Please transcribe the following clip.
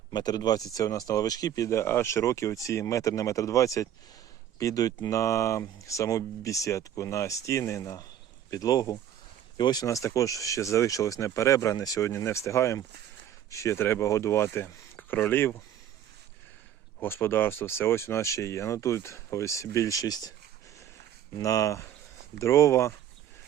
Метр 20 це у нас на лавочки піде, а широкі оці метр на метр 20 підуть на саму бесідку, на стіни, на підлогу. І ось у нас також ще залишилось не перебране, сьогодні не встигаємо. Ще треба годувати кролів, господарство, все ось у нас ще є. Ну, тут ось більшість на дрова.